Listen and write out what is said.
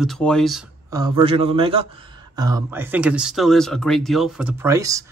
Toys version of Omega. I think it still is a great deal for the price.